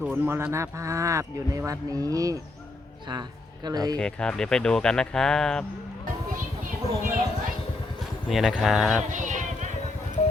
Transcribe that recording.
ลมรณภาพอยู่ในวัดนี้ ค่ะ ก็เลย โอเคครับ เดี๋ยวไปดูกันนะครับ นี่นะครับ